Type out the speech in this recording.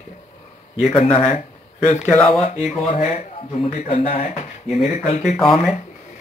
ये करना है। फिर इसके अलावा एक और है जो मुझे करना है, ये मेरे कल के काम है।